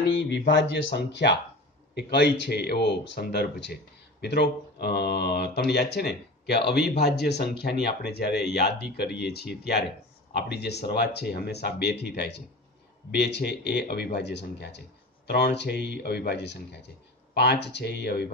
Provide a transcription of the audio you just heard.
વિભાજ્ય સંખ્યા એ કઈ છે એવો સંદર્ભ છે. મિત્રો, તમને યાદ છે ને કે અવિભાજ્ય સંખ્યાની આપણે જ્યારે યાદી કરીએ છીએ ત્યારે આપણી જે શરૂઆત છે એ હંમેશા 2થી થાય છે. 2 છે એ અવિભાજ્ય સંખ્યા છે, 3 છે એ અવિભાજ્ય સંખ્યા છે, 5 છે એ અવિભાજ્ય.